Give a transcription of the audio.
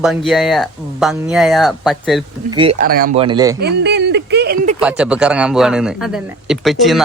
ഭംഗിയായ പച്ചപ്പിക്ക് ഇറങ്ങാൻ പോവാണല്ലേ? എന്തൊക്കെ? പച്ചപ്പിക്ക് ഇറങ്ങാൻ പോവാണെന്ന്. അതന്നെ. ഇപ്പച്ചി.